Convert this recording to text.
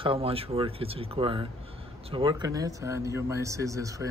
How much work it requires to work on it, and you may see this.